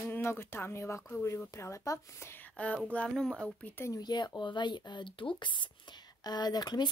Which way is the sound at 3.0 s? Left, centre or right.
Centre.